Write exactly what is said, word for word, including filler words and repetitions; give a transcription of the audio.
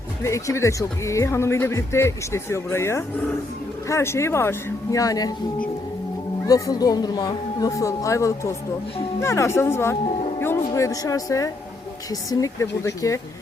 Ve ekibi de çok iyi. Hanımıyla birlikte işletiyor burayı. Her şeyi var. Yani waffle dondurma, waffle, ayvalık tostu. Ne ararsanız var. Yolunuz buraya düşerse kesinlikle buradaki.